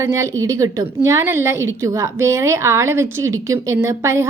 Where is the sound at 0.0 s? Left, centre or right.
Centre.